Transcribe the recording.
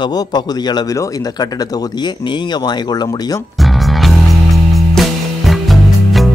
பகுதியளவிலோ இந்த கட்டிட தொகுதியை நீங்கள் வாங்கிக் கொள்ள முடியும்.